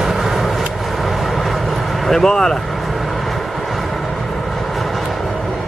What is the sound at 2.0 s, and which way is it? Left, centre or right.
Speech, centre.